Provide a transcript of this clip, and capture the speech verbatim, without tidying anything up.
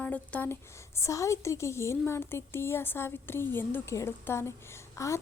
ಮಾಡುತ್ತಾನೆ. ಸಾವಿತ್ರಿಗೆ ಏನು ಮಾಡ್ತಿದ್ದೀಯಾ ಸಾವಿತ್ರಿ ಎಂದು ಕೇಳುತ್ತಾನೆ. ಆ.